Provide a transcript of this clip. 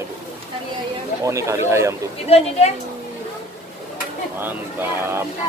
Kari ayam. Oh, ini kari ayam tuh. Itu aja deh. Mantap.